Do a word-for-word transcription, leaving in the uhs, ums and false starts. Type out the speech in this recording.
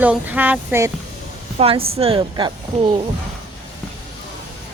ลงท่าเซต front serve กับครู